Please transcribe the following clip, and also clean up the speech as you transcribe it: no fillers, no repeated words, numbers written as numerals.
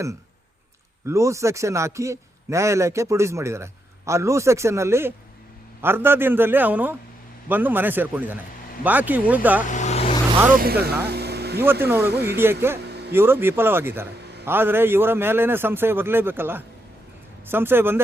Loose section ಹಾಕಿ ನ್ಯಾಯಾಲಯಕ್ಕೆ produce ಮಾಡಿದ್ದಾರೆ. ಆ ಲೂಸ್ ಸೆಕ್ಷನ್ನಲ್ಲಿ ಅರ್ಧ ದಿನದಲ್ಲಿ ಅವನು ಬಂದು ಮನೆ ಸೇರ್ಕೊಂಡಿದ್ದಾನೆ. ಬಾಕಿ ಉಳಿದ ಆರೋಪಿಗಳನ್ನ ಇವತ್ತಿನವರೆಗೂ ಹಿಡಿಯೋಕ್ಕೆ ಇವರು ವಿಫಲವಾಗಿದ್ದಾರೆ. ಆದರೆ ಇವರ ಮೇಲೇ ಸಂಶಯ ಬರಲೇಬೇಕಲ್ಲ, ಸಂಶಯ ಬಂದೇ.